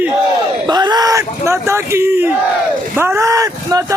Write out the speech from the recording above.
भारत माता की, भारत माता।